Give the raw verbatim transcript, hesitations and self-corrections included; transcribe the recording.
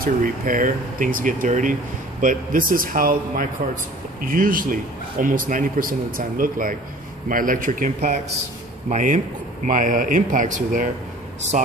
To repair, things get dirty, but this is how my carts usually almost ninety percent of the time look like. My electric impacts, my imp, my uh, impacts are there.